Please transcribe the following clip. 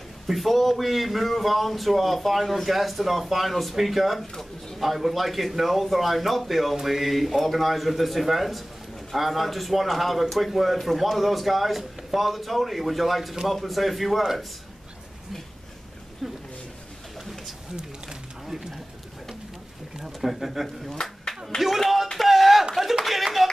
Before we move on to our final guest and our final speaker, I would like it known that I'm not the only organizer of this event, and I just want to have a quick word from one of those guys. Father Tony, would you like to come up and say a few words? You were not there at the beginning of